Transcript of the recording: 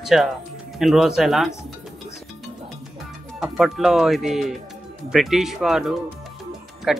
In Rhode Island. అప్పట్లో ఇది British వారు.